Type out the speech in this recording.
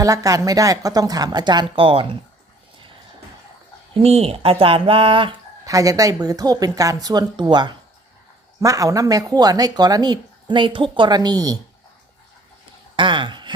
ละการไม่ได้ก็ต้องถามอาจารย์ก่อน ที่นี่อาจารย์ว่าถ้าอยากได้เบอร์โทรเป็นการส่วนตัว มาเอานำแม่ครัวในกรณีในทุกกรณี